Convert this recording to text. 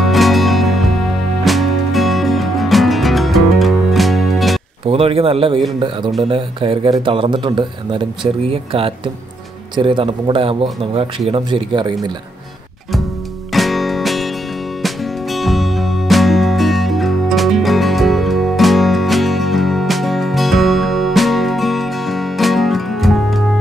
പോകുന്ന വഴിക്ക് നല്ല വെയിലുണ്ട്, അതുകൊണ്ട് തന്നെ കയറി കയറി തളർന്നിട്ടുണ്ട്. എന്നാലും ചെറിയ കാറ്റും ചെറിയ തണുപ്പും കൂടെ ആകുമ്പോൾ നമുക്ക് ആ ക്ഷീണം ശരിക്കും അറിയുന്നില്ല.